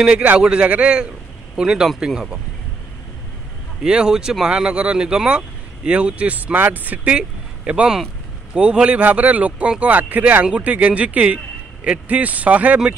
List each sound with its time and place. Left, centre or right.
0.4 s a man's voice: centre
1.6 s speech: centre
3.8 s speech: centre; by 7.2 s right
7.2 s a man's voice: right